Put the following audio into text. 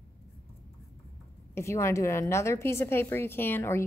If you want to do it on another piece of paper, you can, or you